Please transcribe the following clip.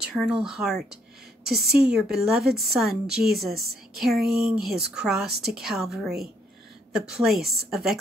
Maternal heart to see your beloved Son, Jesus, carrying his cross to Calvary, the place of